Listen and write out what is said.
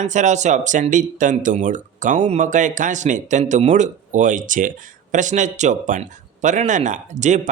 Answer આવશે option D, તંતુમૂળ. ઘઉં, મકાઈ, ઘાસને તંતુમૂળ હોય છે. પ્રશ્ન 54, પર્ણના જે